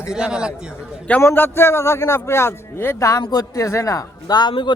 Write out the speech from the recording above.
কেমন যাচ্ছে বেচা কিনা পেঁয়াজ? এ দাম করতেছে না। দামই।